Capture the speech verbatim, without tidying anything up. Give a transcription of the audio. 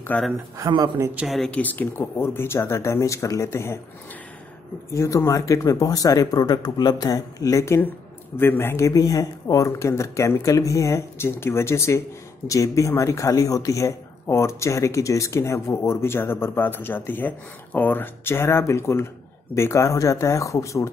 कारण हम अपने चेहरे की स्किन को और भी ज़्यादा डैमेज कर लेते हैं। यूँ तो मार्केट में बहुत सारे प्रोडक्ट उपलब्ध हैं, लेकिन वे महंगे भी हैं और उनके अंदर केमिकल भी हैं, जिनकी वजह से जेब भी हमारी खाली होती है और चेहरे की जो स्किन है वो और भी ज़्यादा बर्बाद हो जाती है और चेहरा बिल्कुल बेकार हो जाता है, खूबसूरत।